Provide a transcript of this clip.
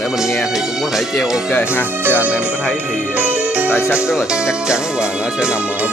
Để mình nghe thì cũng có thể treo ok ha. Cho anh em có thấy thì tay sắt rất là chắc chắn và nó sẽ nằm ở.